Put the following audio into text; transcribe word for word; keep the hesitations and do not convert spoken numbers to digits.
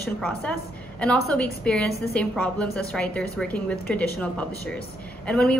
Process, and also we experience the same problems as writers working with traditional publishers. And when we